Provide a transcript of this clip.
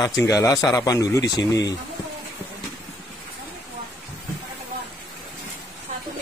Jenggala sarapan dulu di sini.